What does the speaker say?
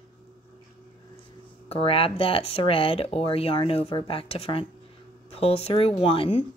Grab that thread or yarn over back to front, pull through one.